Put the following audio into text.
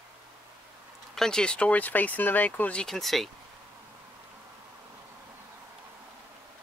Plenty of storage space in the vehicle, as you can see.